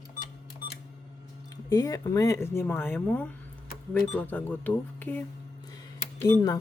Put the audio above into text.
І ми знімаємо виплата готівки. Інна.